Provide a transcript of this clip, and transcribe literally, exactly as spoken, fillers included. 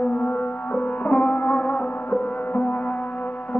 (no speech)